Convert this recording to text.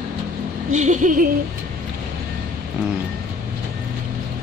Ừ.